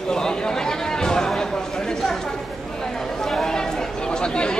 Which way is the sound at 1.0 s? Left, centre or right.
Centre.